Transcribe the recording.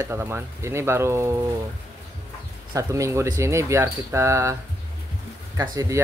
Teman-teman, ini baru satu minggu di sini, biar kita kasih dia.